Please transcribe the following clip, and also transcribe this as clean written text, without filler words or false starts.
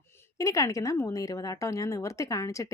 ഇനി കാണിക്കുന്നത് 320 കേട്ടോ. ഞാൻ നിവർത്തി കാണിച്ചിട്ട്.